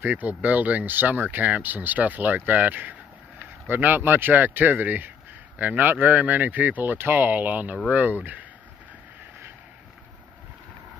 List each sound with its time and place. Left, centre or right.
0.0 s speech: right